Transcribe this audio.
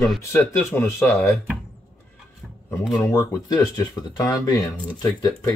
We're going to set this one aside, and we're going to work with this just for the time being. I'm going to take that paper.